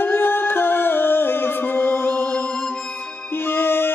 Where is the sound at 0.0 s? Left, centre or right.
Left.